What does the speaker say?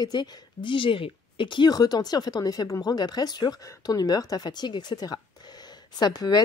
Été digéré et qui retentit en fait en effet boomerang après sur ton humeur, ta fatigue, etc. Ça peut